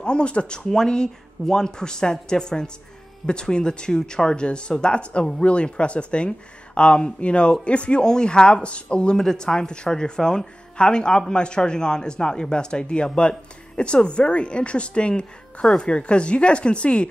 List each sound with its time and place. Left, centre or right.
0.0 s speech: left